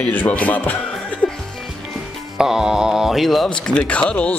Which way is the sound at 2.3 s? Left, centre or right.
Centre.